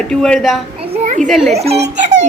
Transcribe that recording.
To എഴുതാ. ഇതല്ലേ to?